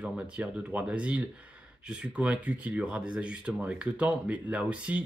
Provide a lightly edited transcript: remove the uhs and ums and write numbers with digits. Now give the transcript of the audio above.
En matière de droit d'asile. Je suis convaincu qu'il y aura des ajustements avec le temps, mais là aussi,